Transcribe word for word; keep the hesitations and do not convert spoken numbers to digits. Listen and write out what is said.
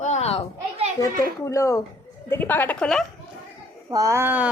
Wow, ভেতর কুলো। দেখি পাখাটা খোলা। ওয়াও।